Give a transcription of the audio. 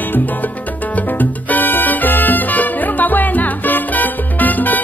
Mi rumba buena.